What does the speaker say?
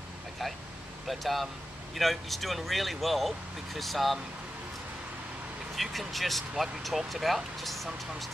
Okay, but you know, he's doing really well because if you can just, like we talked about, just sometimes.